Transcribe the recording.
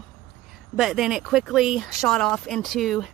But then it quickly shot off into